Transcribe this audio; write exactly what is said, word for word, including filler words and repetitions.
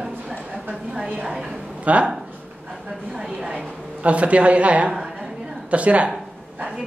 Al-Fatihah A I. Ha? Al-Fatihah A I. Al-Fatihah A I ha? Ha, dah ada dah. Tafsiran. Tak, dia.